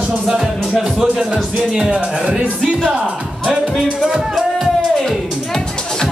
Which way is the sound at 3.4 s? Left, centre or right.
Centre.